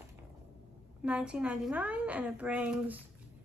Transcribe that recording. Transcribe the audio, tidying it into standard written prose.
$19.99, and it brings